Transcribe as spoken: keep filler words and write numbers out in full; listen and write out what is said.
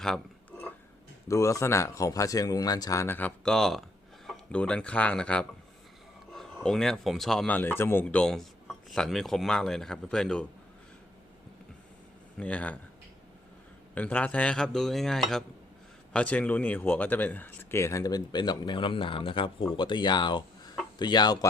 ครับ ดูลักษณะของพระเชียงรุ้งล้านช้างนะครับ ก็ ดูด้านข้างนะครับ องค์เนี้ยผมชอบมากเลยจมูกโด่งสันเป็นคมมากเลยนะครับเพื่อนๆดู นี่ฮะ เป็นพระแท้ครับดูง่ายๆครับ พระเชียงรุ้งนี่หัวก็จะเป็นเกศท่านจะเป็นเป็นดอกแนวน้ำหนามนะครับ หูก็จะยาว จะยาวกว่า